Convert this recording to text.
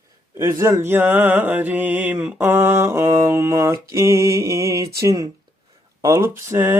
Özel yarim almak için alıp sen.